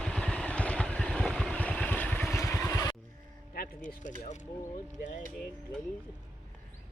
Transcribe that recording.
Tractor తీసుకొని అబ్బో direct గలీజ్.